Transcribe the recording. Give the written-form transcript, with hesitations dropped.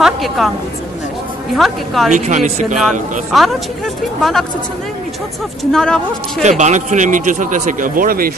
Իհարկե կան լուծումներ։ Իհարկե կարելի է գնալ։ Առաջին հերթին բանակցությունների միջոցով հնարավոր չէ։ Չէ, բանակցությունների միջոցով, տեսեք, որևէ։